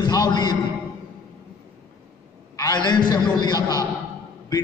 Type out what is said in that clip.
सुझाव लिए थे। आयरलैंड से हम लोग लिया था।